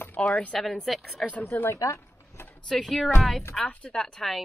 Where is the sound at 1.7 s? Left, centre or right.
Left.